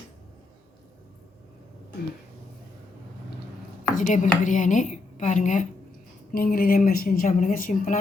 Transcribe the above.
Vegetable biryani பாருங்கள். நீங்களும் இதே மாதிரி செஞ்சு சாப்பிடுங்க. சிம்பிளாக.